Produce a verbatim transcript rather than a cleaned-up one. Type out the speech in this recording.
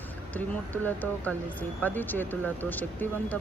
త్రిమూర్తులతో కలిసి పది చేతులతో శక్తివంత.